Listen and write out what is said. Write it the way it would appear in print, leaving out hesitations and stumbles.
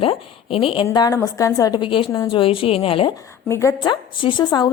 ഇനി എന്താണ് മുസ്കാൻ സർട്ടിഫിക്കേഷൻ എന്ന് ചോദിച്ചു കഴിഞ്ഞാൽ മികച്ച ശിശു സൗഹൃദ